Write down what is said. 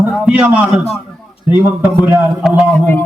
ഹൃദ്യമാണ് ദൈവം തമ്പുരാൻ അള്ളാഹു.